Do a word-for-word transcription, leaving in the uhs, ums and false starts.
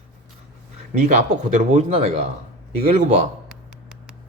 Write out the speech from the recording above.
네가 아빠 그대로 보여준다 내가. 이거 읽어봐.